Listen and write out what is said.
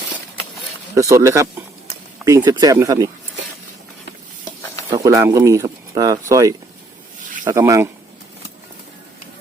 สดๆเลยครับ ปิ้งแซ่บๆนะครับนี่ ปลากุลามก็มีครับปลาสร้อย ปลากระมัง